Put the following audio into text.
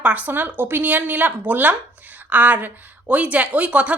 Personal opinion নিলাম, বললাম। আর ওই কথা।